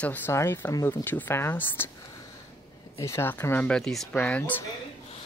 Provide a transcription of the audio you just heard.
So sorry if I'm moving too fast. If I can remember these brands.